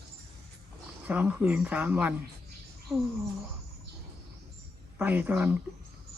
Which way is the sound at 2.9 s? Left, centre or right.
Centre.